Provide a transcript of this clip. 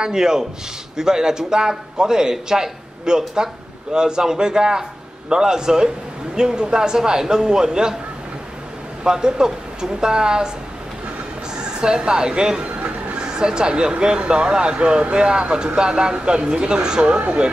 Nhiều. Vì vậy là chúng ta có thể chạy được các dòng Vega, đó là giới, nhưng chúng ta sẽ phải nâng nguồn nhé. Và tiếp tục chúng ta sẽ tải game, sẽ trải nghiệm game đó là GTA, và chúng ta đang cần những cái thông số của người.